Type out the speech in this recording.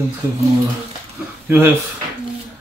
Don't have more. You have.